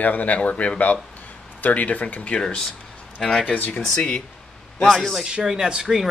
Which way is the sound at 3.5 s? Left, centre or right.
Left.